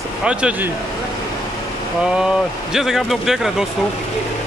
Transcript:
अच्छा जी, जैसे कि आप लोग देख रहे हैं दोस्तों।